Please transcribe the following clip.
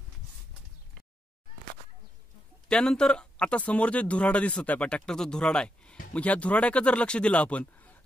त्यानंतर आता समोर जे धुराडा दिसत आहे, ट्रॅक्टरचा धुराडा आहे, मग ह्या धुराड्याकडे जर लक्ष दिलं आपण.